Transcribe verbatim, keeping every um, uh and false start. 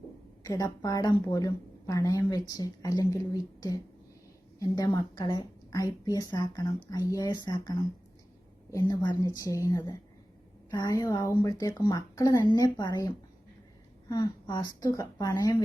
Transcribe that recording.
കിടപ്പാടം പോലും പണയം വെച്ച് അല്ലെങ്കിൽ വിറ്റ് എന്റെ മക്കളെ I P S ആക്കണം, I A S ആക്കണം എന്ന് പറഞ്ഞ് ചെയ്യുന്നത്. പ്രായമാവുമ്പോഴത്തേക്ക് മക്കൾ തന്നെ പറയും, ആ വസ്തു പണയം.